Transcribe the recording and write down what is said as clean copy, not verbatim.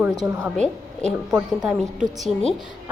প্রয়োজন হবে। এরপর কিন্তু আমি একটু চিনি।